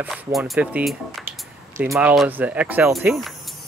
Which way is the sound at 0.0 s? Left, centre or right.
Centre.